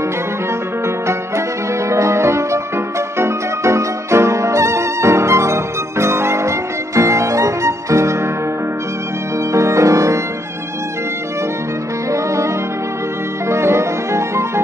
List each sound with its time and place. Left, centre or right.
0.8 s music: right
9.5 s music: right
12.1 s bowed string instrument: right
13.5 s music: right